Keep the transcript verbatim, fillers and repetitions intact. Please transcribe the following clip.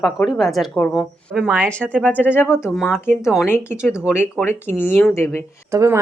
পাকড়ি বাজার করব। তবে মায়ের সাথে বাজারে যাব তো মা কিন্তু অনেক কিছু ধরে করে কিনিয়েও দেবে। তবে।